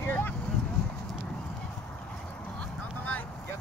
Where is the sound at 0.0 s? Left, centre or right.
Left.